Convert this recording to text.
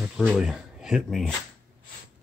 It really hit me.